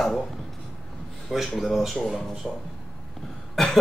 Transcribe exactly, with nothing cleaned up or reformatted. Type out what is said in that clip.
Poi esplodeva da sola, non so.